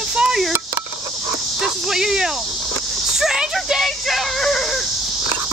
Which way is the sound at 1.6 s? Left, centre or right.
Centre.